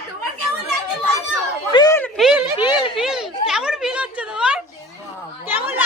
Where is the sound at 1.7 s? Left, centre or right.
Centre.